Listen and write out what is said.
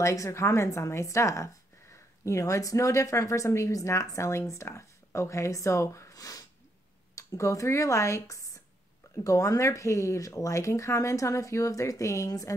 Likes or comments on my stuff. You know, it's no different for somebody who's not selling stuff. Okay, so go through your likes, go on their page, like and comment on a few of their things, and